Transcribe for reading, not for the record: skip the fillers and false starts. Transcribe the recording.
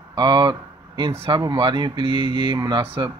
और इन सब बीमारियों के लिए ये मुनासिब।